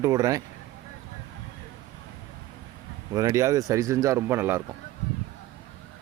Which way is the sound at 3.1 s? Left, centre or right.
Centre.